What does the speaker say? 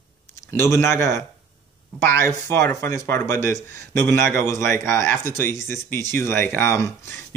Nobunaga, by far the funniest part about this, Nobunaga was like, after Toyohisa's speech, he was like,